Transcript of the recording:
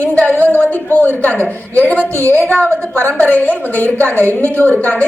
இவங்க வந்து இப்போ இருக்காங்க. 77வது பரம்பரையில இவங்க இருக்காங்க, இன்னைக்கும் இருக்காங்க.